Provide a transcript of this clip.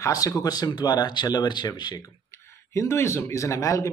హాస్య కుకర్షం ద్వారా చల్లవరిచే అభిషేకం. Hinduism is an amalgam.